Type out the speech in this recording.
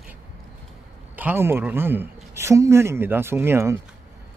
다음으로는 숙면입니다. 숙면.